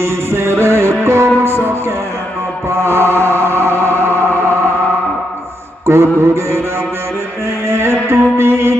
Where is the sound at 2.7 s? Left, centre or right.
Right.